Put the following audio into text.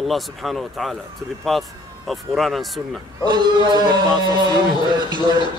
Allah subhanahu wa ta'ala, to the path of Quran and Sunnah, to the path of unity.